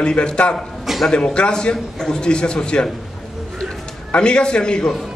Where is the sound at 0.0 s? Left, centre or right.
Centre.